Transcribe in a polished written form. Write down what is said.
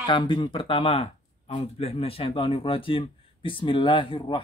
Kambing pertama. A'udzubillahi minasyaitonirrajim. Bismillahirrahmanirrahim.